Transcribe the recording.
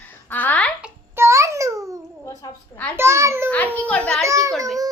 আর? আর কি করবে? আর কি করবে?